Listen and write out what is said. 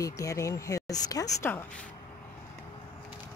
getting his cast off.